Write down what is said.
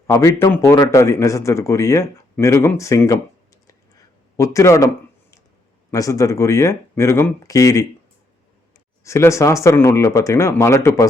அவிட்டம் பூரட்டாதி நட்சத்திரத்துக்குரிய மிருகம் சிங்கம். உத்திராடம் நட்சத்திரத்துக்குரிய மிருகம் கீரி. சில சாஸ்திர நூலில் பார்த்தீங்கன்னா மலட்டு பசு.